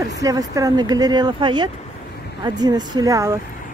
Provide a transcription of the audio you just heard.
С левой стороны галерея Лафайет, один из филиалов.